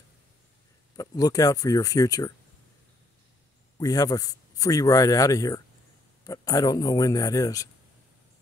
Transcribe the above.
But look out for your future. We have a free ride out of here, but I don't know when that is.